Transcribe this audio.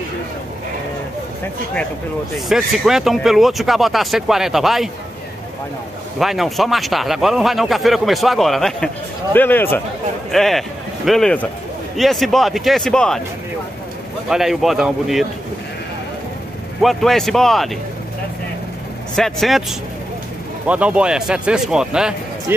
150 um pelo outro aí. 150 um pelo outro, se o cara botar 140, vai? Vai não. Vai não, só mais tarde. Agora não vai não, que a feira começou agora, né? Beleza. É, beleza. E esse bode, que é esse bode? Olha aí o bodão bonito. Quanto é esse bode? 700. 700? Bodão boé, 700 conto, né? E